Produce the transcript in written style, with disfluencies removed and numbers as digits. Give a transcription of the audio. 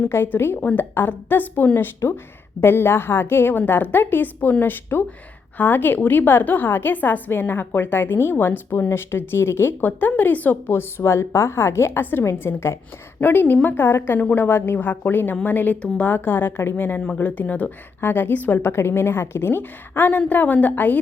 ಮೆಣಸಿನ್ಕಾಯಿ ತುರಿ, ಒಂದು ಅರ್ಧ ಸ್ಪೂನ್ನಷ್ಟು ಬೆಲ್ಲ, ಹಾಗೆ ಒಂದು ಅರ್ಧ ಟೀ ಸ್ಪೂನ್ನಷ್ಟು, ಹಾಗೆ ಉರಿಬಾರ್ದು, ಹಾಗೆ ಸಾಸಿವೆಯನ್ನು ಹಾಕ್ಕೊಳ್ತಾ ಇದ್ದೀನಿ. 1 ಸ್ಪೂನ್ನಷ್ಟು ಜೀರಿಗೆ, ಕೊತ್ತಂಬರಿ ಸೊಪ್ಪು ಸ್ವಲ್ಪ, ಹಾಗೆ ಹಸಿರು ಮೆಣಸಿನ್ಕಾಯಿ. ನೋಡಿ, ನಿಮ್ಮ ಖಾರಕ್ಕೆ ಅನುಗುಣವಾಗಿ ನೀವು ಹಾಕ್ಕೊಳ್ಳಿ. ನಮ್ಮ ಮನೇಲಿ ತುಂಬ ಖಾರ ಕಡಿಮೆ ನನ್ನ ಮಗಳು ತಿನ್ನೋದು, ಹಾಗಾಗಿ ಸ್ವಲ್ಪ ಕಡಿಮೆನೇ ಹಾಕಿದ್ದೀನಿ. ಆನಂತರ ಒಂದು 5